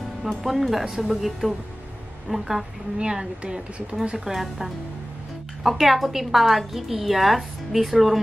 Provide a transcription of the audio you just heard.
Walaupun nggak sebegitu mengcovernya gitu ya, di situ masih kelihatan. Oke, aku timpa lagi dia di seluruh.